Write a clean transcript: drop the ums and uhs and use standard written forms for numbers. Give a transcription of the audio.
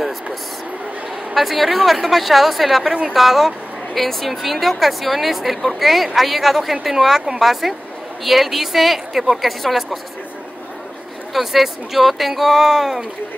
Después. Al señor Rigoberto Machado se le ha preguntado en sinfín de ocasiones el por qué ha llegado gente nueva con base y él dice que porque así son las cosas. Entonces yo tengo